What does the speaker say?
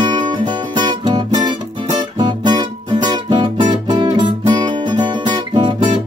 (no speech)